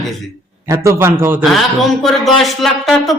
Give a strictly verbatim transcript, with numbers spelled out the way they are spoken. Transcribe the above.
গেছে। এত পান খাওয়া? হ্যাঁ, কম করে দশ লাখ টাকা তো।